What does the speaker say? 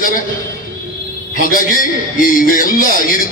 ಹಾಗಾಗಿ ಇವೆಲ್ಲ ಈ ರೀತಿ.